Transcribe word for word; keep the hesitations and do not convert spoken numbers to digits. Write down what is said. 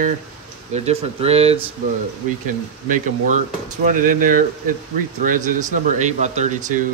They're different threads, but we can make them work. Just run it in there, it rethreads it. It's number eight by thirty-two.